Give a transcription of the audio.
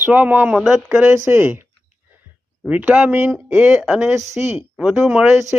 પચવામાં મદદ કરે છે. વિટામિન એ અને સી વધુ મળે છે.